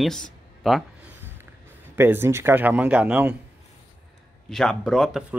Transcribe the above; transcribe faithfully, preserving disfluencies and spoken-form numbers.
Tá? Pezinho de cajamanga não. Já brota.